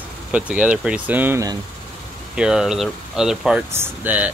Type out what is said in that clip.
Put together pretty soon, and here are the other parts that